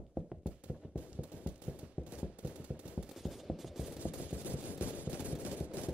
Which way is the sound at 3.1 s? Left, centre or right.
Centre.